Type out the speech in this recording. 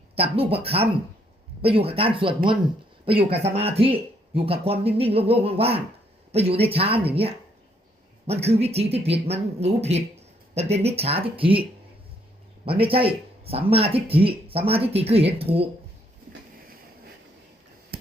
จับลูกประคำ ไปอยู่กับการสวดมนต์ไปอยู่กับสมาธิอยู่กับความนิ่งๆโล่งๆว่างๆไปอยู่ในฌานอย่างเงี้ย มันคือวิธีที่ผิดมันรู้ผิดมันเป็นมิจฉาทิฏฐิ มันไม่ใช่สัมมาทิฏฐิสัมมาทิฏฐิคือเห็นถูก